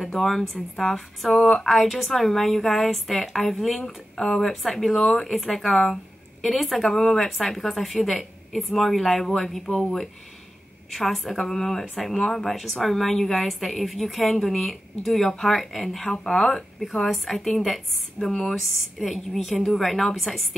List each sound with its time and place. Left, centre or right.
0.0 s speech: centre
10.9 s speech: centre
17.1 s speech: centre